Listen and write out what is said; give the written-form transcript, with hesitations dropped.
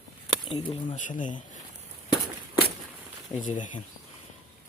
এইগুলো আসলে এই যে দেখেন।